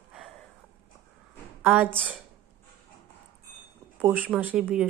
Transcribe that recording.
আজ পৌষ মাসের।